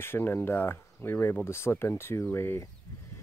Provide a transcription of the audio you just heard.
And we were able to slip into a